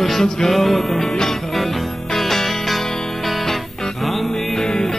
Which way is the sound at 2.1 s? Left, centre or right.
Centre.